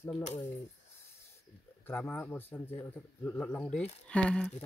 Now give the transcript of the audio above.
Slem na oi krama bor slem je oi long de. হ্যাঁ হ্যাঁ।